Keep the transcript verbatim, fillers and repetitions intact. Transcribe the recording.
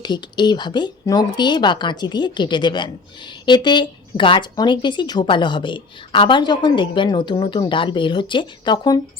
ঠিক এইভাবে নখ দিয়ে বা কাঁচি দিয়ে কেটে দেবেন। এতে গাছ অনেক বেশি ঝোপালো হবে। আবার যখন দেখবেন নতুন নতুন ডাল বের হচ্ছে, তখন।